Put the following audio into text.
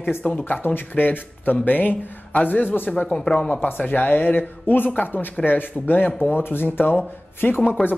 A questão do cartão de crédito também. Às vezes você vai comprar uma passagem aérea, usa o cartão de crédito, ganha pontos, então fica uma coisa.